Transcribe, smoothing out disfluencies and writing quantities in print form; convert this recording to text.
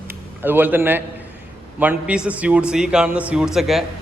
അതുപോലെ തന്നെ one piece suites, ഈ കാണുന്ന സ്യൂട്ട്സ് ഒക്കെ.